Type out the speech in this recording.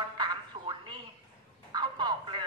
30นี่ เขาบอกเลย